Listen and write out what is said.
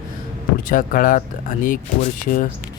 पुढच्या काळात अनेक वर्ष.